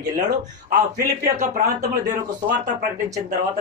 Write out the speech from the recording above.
వెళ్ళాడు. ఆ ఫిలిప్పీ యొక్క ప్రాంతంలో దేవుని యొక్క సువార్త ప్రకటించిన తర్వాత.